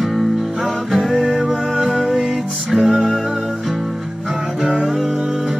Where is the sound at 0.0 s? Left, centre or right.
Centre.